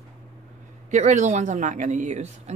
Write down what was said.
Get rid of the ones I'm not going to use.